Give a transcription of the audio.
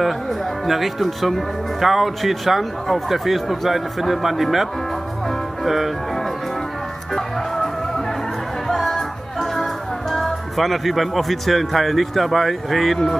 In der Richtung zum Khao Chi Chan. Auf der Facebook-Seite findet man die Map. Ich war natürlich beim offiziellen Teil nicht dabei, reden und